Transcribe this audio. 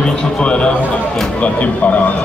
Ví, co to jede, takže zatím paráda.